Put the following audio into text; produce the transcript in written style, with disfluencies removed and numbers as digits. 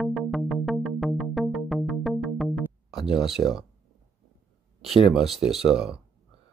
안녕하세요. 키네마스터에서.